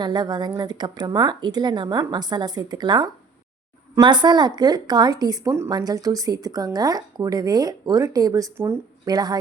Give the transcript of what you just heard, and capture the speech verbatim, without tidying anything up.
நல்லா வதங்கினதுக்கப்புறமா இதில் நம்ம மசாலா சேர்த்துக்கலாம். மசாலாக்கு கால் டீஸ்பூன் மஞ்சள் தூள் சேர்த்துக்கோங்க. கூடவே ஒரு டேபிள் ஸ்பூன் மிளகாய்.